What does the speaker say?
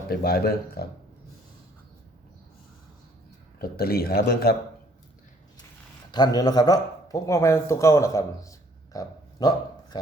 ไปบายเบิ้งครับ ลอตเตอรี่หาเบิ้งครับ ท่านอยู่เนาะครับเนาะผมว่าไปตัวเก่าล่ะครับ ครับเนาะครับ